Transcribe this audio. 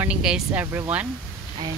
Morning guys everyone. Ayan.